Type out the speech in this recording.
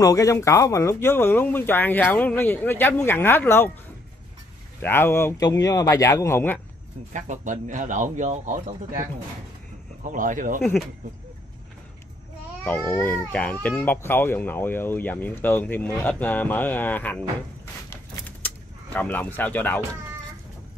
Nuôi cái giống cỏ mà lúc trước mà lúc muốn cho ăn sao nó chết muốn gần hết luôn. Sợ chung với ba vợ của Hùng á. Cắt lục bình độn vô khỏi tốn thức ăn, không lời chứ được. Trời ơi, cà chín bốc khói ông nội ơi, dầm những tương thêm ít mỡ hành nữa. Cầm lòng sao cho đậu.